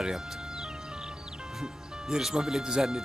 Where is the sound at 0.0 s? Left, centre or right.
Centre.